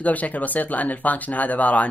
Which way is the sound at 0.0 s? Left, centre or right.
Left.